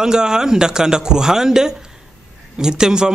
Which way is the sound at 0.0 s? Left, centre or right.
Centre.